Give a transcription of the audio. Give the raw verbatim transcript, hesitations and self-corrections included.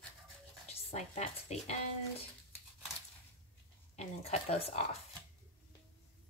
Just like that to the end, and then cut those off.